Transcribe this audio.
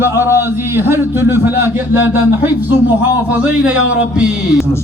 Ve arazi her türlü felaketlerden hifz-u muhafaza eyle ya Rabbi.